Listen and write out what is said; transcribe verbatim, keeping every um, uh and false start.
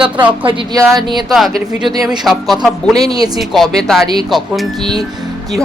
যাত্রা অক্ষয় তৃতীয়া নিয়ে তো আগের ভিডিওতে আমি সব কথা বলে নিয়েছি, কবে তারিখ, কখন কি।